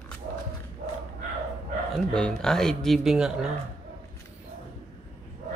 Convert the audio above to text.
Ano ba yun? Ah, 8 GB nga lang.